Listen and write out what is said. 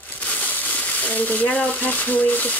And the yellow pepper we just